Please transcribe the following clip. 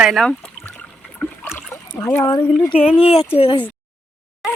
নাও। ভাই, আমার কিন্তু টেনে নিয়ে যাচ্ছে।